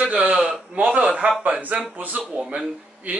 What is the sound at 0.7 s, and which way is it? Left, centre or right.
Speech, right.